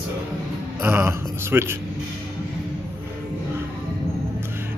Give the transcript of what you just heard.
Switch.